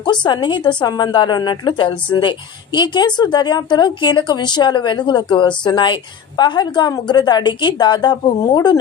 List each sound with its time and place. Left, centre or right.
0.3 s a woman's voice: centre